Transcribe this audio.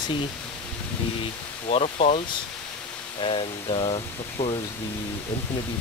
See the waterfalls and of course the infinity.